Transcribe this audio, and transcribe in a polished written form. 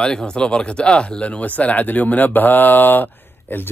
عليكم ورحمة الله وبركاته، أهلا وسهلا. عاد اليوم من أبها.